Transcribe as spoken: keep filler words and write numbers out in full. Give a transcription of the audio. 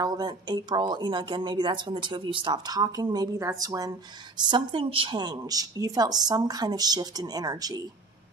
Relevant April, you know, again, maybe that's when the two of you stopped talking. Maybe that's when something changed. You felt some kind of shift in energy.